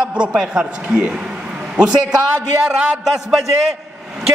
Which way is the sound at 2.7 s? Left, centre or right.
Centre.